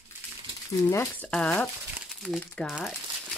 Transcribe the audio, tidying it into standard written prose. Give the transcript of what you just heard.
Next up, we've got